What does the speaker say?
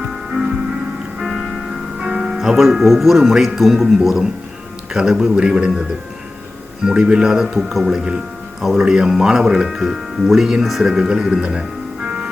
அவள் ஒவ்வொரு முறை தூங்கும் போதும் கதவு விரிவடைந்தது. முடிவில்லாத தூக்க உலகில் அவளுடைய மாணவர்களுக்கு ஒளியின் சிறகுகள் இருந்தன.